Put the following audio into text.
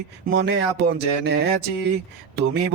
মনে আপন জেনেছি তুমি।